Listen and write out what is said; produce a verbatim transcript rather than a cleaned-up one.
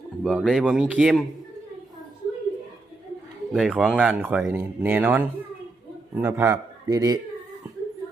บอกเลยบ่มีเค็ม ได้ของร้านข่อยนี่แน่นอน คุณภาพเด๊ะๆ